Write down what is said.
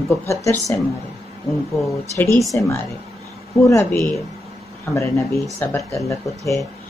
उनको पत्थर से मारे, उनको छड़ी से मारे, पूरा भी हमारे नबी सब्र कर लको थे।